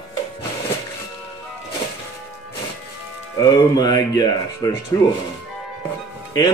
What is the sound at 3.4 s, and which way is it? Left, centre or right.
Speech, centre.